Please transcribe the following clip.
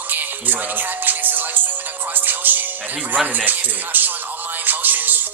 Yeah. Finding happiness is like swimming across the ocean. And he running that shit. Not showing all my emotions.